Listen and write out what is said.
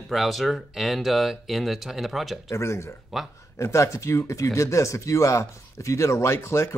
Browser and in the project. Everything's there. Wow. In fact, if you did this, if you did a right click.